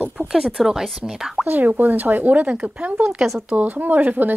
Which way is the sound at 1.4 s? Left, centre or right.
Right.